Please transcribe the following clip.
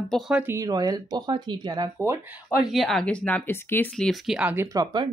बहुत ही रॉयल, बहुत ही प्यारा कोट। और ये आगे जनाब इसके स्लीव्स की आगे प्रॉपर।